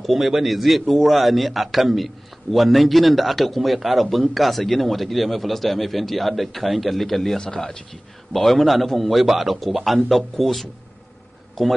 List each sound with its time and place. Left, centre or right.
0.0 s speech: centre